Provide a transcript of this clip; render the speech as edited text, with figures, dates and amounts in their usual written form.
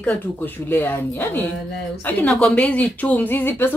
Tu uko shule yani. Walai, Aki nakwambia hizi chums, hizi pesa.